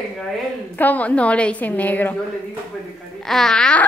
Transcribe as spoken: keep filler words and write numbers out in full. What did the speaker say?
A él. ¿Cómo? No, le dicen negro. Yo le digo pues de cariño. Ah.